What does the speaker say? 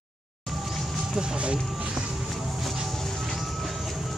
ចុះអត់អី។